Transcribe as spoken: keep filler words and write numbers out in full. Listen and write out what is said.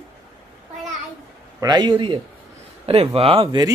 पढ़ाई। पढ़ाई हो रही है। अरे वाह, वेरी।